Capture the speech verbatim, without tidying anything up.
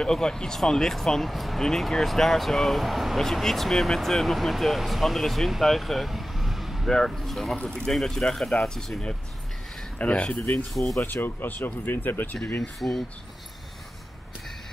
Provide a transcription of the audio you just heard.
Ook wel iets van licht van, en in één keer is daar zo, dat je iets meer met de, nog met de andere zintuigen werkt of zo. Maar goed, ik denk dat je daar gradaties in hebt. En als Ja. je de wind voelt, dat je ook, als je het over wind hebt, dat je de wind voelt.